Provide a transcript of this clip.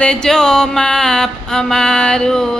કરજો માફ અમારું.